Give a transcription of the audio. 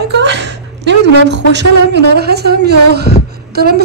نمی‌دونم خوشحالم یا ناراحتم یا دارم.